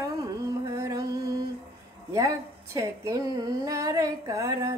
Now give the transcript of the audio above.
भरं यक्ष किन्नर कर।